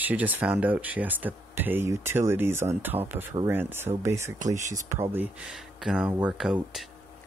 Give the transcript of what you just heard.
She just found out she has to pay utilities on top of her rent, so basically she's probably gonna work out.